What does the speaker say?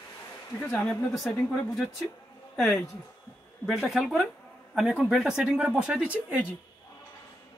ঠিক আছে, আমি আপনাদের সেটিং করে বুঝাচ্ছি। এই যে বেলটা খেয়াল করেন, আমি এখন বেলটা সেটিং করে বসাই দিচ্ছি। এই যে।